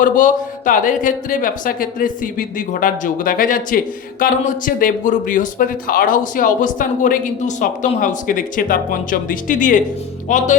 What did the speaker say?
করব তাদের ক্ষেত্রে ব্যবসা ক্ষেত্রে শ্রীবৃদ্ধি ঘটার যোগ দেখা যাচ্ছে। কারণ হচ্ছে দেবগুরু বৃহস্পতি থার্ড হাউসে অবস্থান করে কিন্তু সপ্তম হাউসকে দেখছে তার পঞ্চম দৃষ্টি দিয়ে। অতএব।